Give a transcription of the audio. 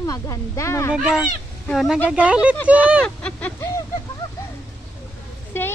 Maganda. Oh, nagagalit siya. Say.